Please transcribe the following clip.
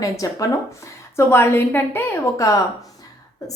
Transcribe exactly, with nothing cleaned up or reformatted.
నేను చెప్పను. సో వాళ్ళు ఏంటంటే ఒక.